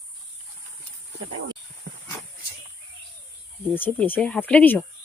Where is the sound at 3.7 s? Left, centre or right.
Centre.